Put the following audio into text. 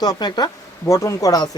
আপনার একটা বটন করা আছে।